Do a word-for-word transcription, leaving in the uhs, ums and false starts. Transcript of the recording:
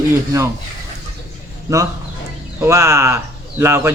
อยู่พี่น้อง เนาะ เพราะว่าเราก็